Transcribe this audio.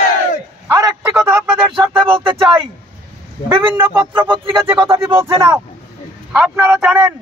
আরেকটি কথা আপনাদের সাথে বলতে চাই, বিভিন্ন পত্র পত্রিকা যে কথাটি বলছে না, আপনারা জানেন।